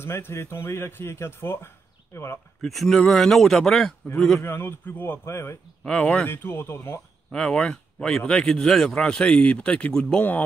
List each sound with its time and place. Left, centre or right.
0.0 s speech: left
2.6 s speech: centre
4.4 s a man's voice: left
5.9 s speech: centre
6.2 s a man's voice: left
7.2 s speech: centre